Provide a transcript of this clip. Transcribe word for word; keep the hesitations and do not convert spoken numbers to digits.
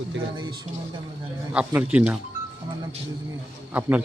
না, এই সম্বন্ধে আমরা জানি না। আপনার কি নাম? আমার নাম ফিরোজ মিয়া। আপনার।